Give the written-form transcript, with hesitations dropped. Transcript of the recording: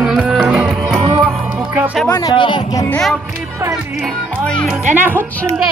Shabona berar ekanda. Yana xuddi shunday.